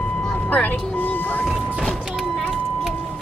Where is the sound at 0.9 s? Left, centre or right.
Left.